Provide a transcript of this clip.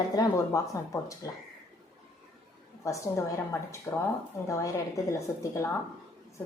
இடத்துல நம்ம ஒரு பாக்ஸ் not போட்டுக்கலாம். ஃபஸ்ட்டு இந்த ஒயரை மடிச்சுக்கிறோம். இந்த ஒயரை எடுத்து இதில் சுற்றிக்கலாம்.